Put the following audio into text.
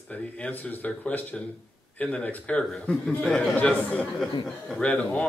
That he answers their question in the next paragraph. If they had just read on.